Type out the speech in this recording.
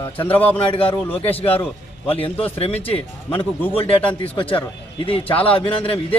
చంద్రబాబు నాయుడు గారు, లోకేష్ గారు వాళ్ళు ఎంతో శ్రమించి మనకు గూగుల్ డేటాను తీసుకొచ్చారు. ఇది చాలా అభినందనీయం. ఇదే.